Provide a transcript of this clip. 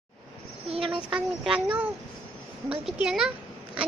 नमस्कार मित्रांनो, बघितलं ना?